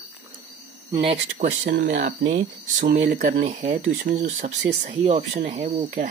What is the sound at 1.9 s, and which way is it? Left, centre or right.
Speech, right.